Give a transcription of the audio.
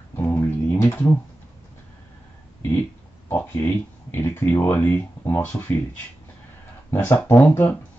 1 milímetro e ok, ele criou ali o nosso fillet. Nessa ponta.